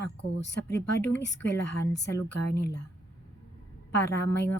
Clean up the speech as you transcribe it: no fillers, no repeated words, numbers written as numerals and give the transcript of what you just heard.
Ako sa pribadong eskwelahan sa lugar nila para may.